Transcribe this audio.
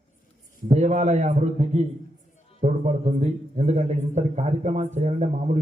దేవాలయ అభివృద్ధికి తోడ్పడుతుంది. ఎందుకంటే ఇంతటి కార్యక్రమాలు చేయాలంటే మామూలు.